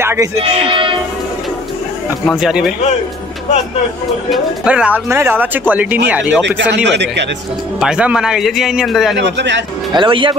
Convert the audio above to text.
आगे से। अब कौन सी आ रही है भाई? पर रात में ना ज़्यादा अच्छी क्वालिटी नहीं आ रही और पिक्सल नहीं बन रहे। भाई साहब मना करिए जी नहीं अंदर जाने को। हेलो भैया।